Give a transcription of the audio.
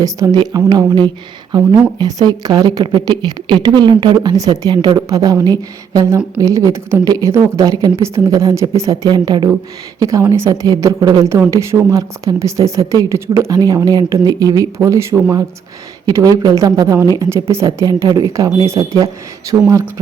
చేస్తుంది. అవును అవని, అవును ఎస్ఐ కారు ఇక్కడ పెట్టి ఎటు వెళ్ళుంటాడు అని సత్య అంటాడు. పద అవని వెళ్దాం, వెళ్ళి వెతుకుతుంటే ఏదో ఒక దారి కనిపిస్తుంది కదా అని చెప్పి సత్య అంటాడు. ఇక అవని సత్య ఇద్దరు కూడా వెళ్తూ ఉంటే షూ మార్క్స్ కనిపిస్తాయి. సత్య ఇటు చూడు అని అవని అంటుంది. ఇవి police shoe marks, ఇటువైపు వెళ్దాం పద అవని అని చెప్పి సత్య అంటాడు. ఇక అవని సత్య షూ మార్క్స్.